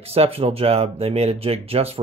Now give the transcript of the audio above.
Exceptional job. They made a jig just for